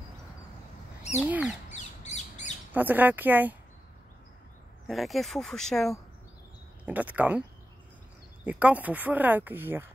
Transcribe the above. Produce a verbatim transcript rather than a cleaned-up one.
Ja. Wat ruik jij? Ruik jij foef of zo? Ja, dat kan. Je kan foeven ruiken hier.